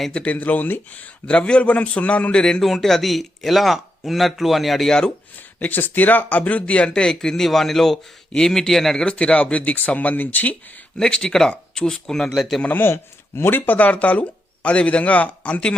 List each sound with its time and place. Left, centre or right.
0.3 s speech: left
1.3 s speech: left
2.6 s speech: centre
4.9 s speech: centre
5.5 s speech: left; by 9.0 s centre
9.0 s speech: left
10.9 s speech: centre
12.6 s speech: left
12.9 s speech: left